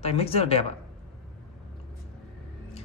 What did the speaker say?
Tay mic rất là đẹp ạ.